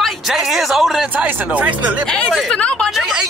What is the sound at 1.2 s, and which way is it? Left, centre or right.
Speech, right.